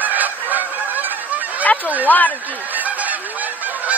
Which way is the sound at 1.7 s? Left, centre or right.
Left.